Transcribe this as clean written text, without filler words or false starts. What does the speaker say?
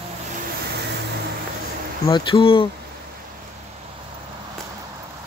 Matur.